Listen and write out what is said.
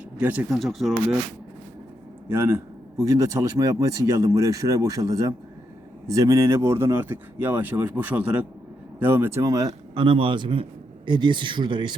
Gerçekten çok zor oluyor. Yani bugün de çalışma yapmak için geldim buraya. Şuraya boşaltacağım. Zemine inip oradan artık yavaş yavaş boşaltarak devam edeceğim ama ana malzeme hediyesi şurada reis.